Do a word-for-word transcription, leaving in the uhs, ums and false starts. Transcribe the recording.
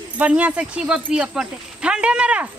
बढ़िया से खीबऽ पियऽ पड़तै। ठंडे में रह।